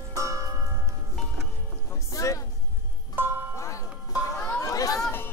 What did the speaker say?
Sit.